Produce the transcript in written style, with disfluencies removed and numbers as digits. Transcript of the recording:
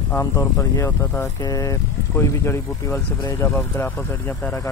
आमतौर पर यह होता था कि कोई भी जड़ी बूटी वाली स्प्रे जब आप ग्लाइफोसेट या पैराकाट।